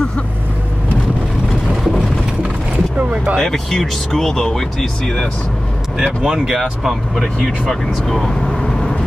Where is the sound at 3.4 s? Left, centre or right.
Centre.